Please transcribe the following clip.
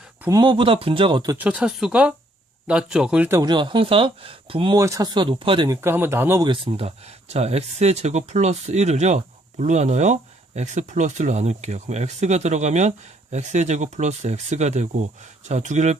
분모보다 분자가 어떻죠? 차수가 낮죠. 그럼 일단 우리는 항상 분모의 차수가 높아야 되니까 한번 나눠보겠습니다. 자, x의 제곱 플러스 1을요. 뭘로 나눠요? x 플러스로 나눌게요. 그럼 x가 들어가면 x의 제곱 플러스 x가 되고, 자, 두 개를